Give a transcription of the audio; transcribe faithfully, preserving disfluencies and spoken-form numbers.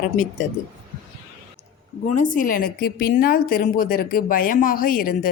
ஆரம்பித்தது. குணசீலனுக்குப் பின்னால் திரும்புவதற்குப் பயமாக இருந்தது.